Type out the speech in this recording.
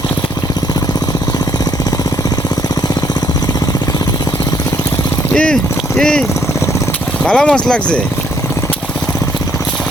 এই ভালো মাছ লাগছে।